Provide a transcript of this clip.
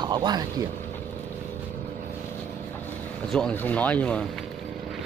Thở quá là kiểu. Ruộng thì không nói nhưng mà.